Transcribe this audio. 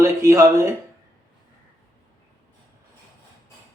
কি হবে?